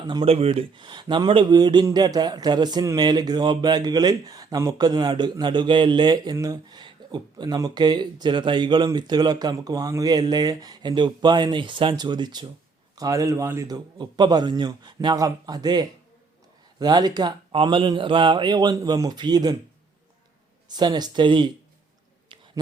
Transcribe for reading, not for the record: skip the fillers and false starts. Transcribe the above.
നമ്മുടെ വീടിന്റെ ടെറസിന്മേൽ ഗ്രോ ബാഗുകളിൽ നമുക്കത് നടുകയല്ലേ എന്ന്, നമുക്ക് ചില തൈകളും വിത്തുകളൊക്കെ നമുക്ക് വാങ്ങുകയല്ലേ എന്റെ ഉപ്പ എന്ന് ഇഹ്സാൻ ചോദിച്ചു. ഖാലൽ വാലിദു, ഉപ്പ പറഞ്ഞു, നഅം, അതെ. ذلك عمل رائع ومفيد سنشتري.